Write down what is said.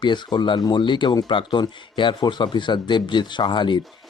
IPS কল্যাণ মল্লিক এবং প্রাক্তন air force officer Debjit সাহানির।